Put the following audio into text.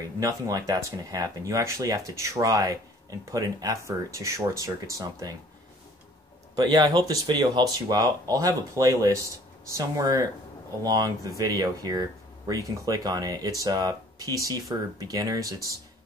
Nothing like that's going to happen. You actually have to try and put an effort to short circuit something. But yeah, I hope this video helps you out. I'll have a playlist somewhere along the video here where you can click on it. It's PC for beginners. It's